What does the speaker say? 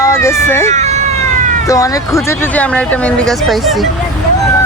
পাওয়া গেছে। তো অনেক খুঁজে টুজে আমরা একটা মেহেন্দি গাছ পাইছি।